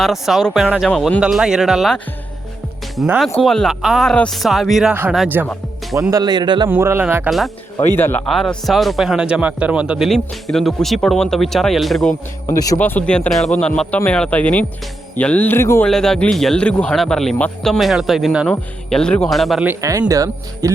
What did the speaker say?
6,000 ರೂಪಾಯಿ ಹಣ ಜಮಾ. ಒಂದಲ್ಲ, ಎರಡಲ್ಲ, ನಾಲ್ಕು ಅಲ್ಲ, 6,000 ಹಣ ಜಮಾ. ಒಂದಲ್ಲ, ಎರಡಲ್ಲ, ಮೂರಲ್ಲ, ನಾಲ್ಕಲ್ಲ, ಐದಲ್ಲ, 6,000 ರೂಪಾಯಿ ಹಣ ಜಮಾ ಆಗ್ತಾ ಇರುವಂಥದ್ದಿಲ್ಲಿ. ಇದೊಂದು ಖುಷಿ ಪಡುವಂಥ ವಿಚಾರ, ಎಲ್ರಿಗೂ ಒಂದು ಶುಭ ಸುದ್ದಿ ಅಂತಲೇ ಹೇಳ್ಬೋದು. ನಾನು ಮತ್ತೊಮ್ಮೆ ಹೇಳ್ತಾ ಇದ್ದೀನಿ, ಎಲ್ರಿಗೂ ಒಳ್ಳೆಯದಾಗಲಿ, ಎಲ್ರಿಗೂ ಹಣ ಬರಲಿ. ಮತ್ತೊಮ್ಮೆ ಹೇಳ್ತಾ ಇದ್ದೀನಿ ನಾನು, ಎಲ್ರಿಗೂ ಹಣ ಬರಲಿ. ಆ್ಯಂಡ್ ಇಲ್ಲಿ.